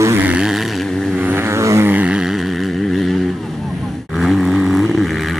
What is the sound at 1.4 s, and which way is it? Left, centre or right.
Vehicle, right.